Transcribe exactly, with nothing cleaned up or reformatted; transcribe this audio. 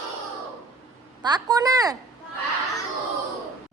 પાકું ને?